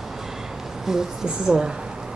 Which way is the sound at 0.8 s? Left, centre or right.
Centre.